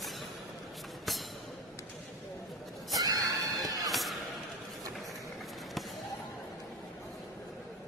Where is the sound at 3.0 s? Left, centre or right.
Right.